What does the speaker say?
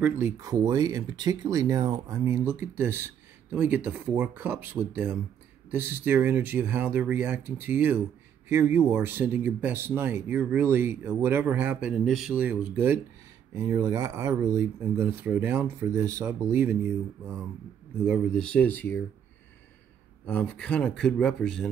Coy, and particularly now, I mean, look at this. Then we get the Four Cups with them. This is their energy of how they're reacting to you. Here you are sending your best night. You're really, whatever happened initially, it was good. And you're like, I really am going to throw down for this. I believe in you, whoever this is here. Kind of could represent